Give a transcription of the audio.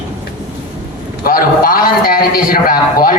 వారు పాలను తయారు చేసినప్పుడు ఆ క్వాలిటీ.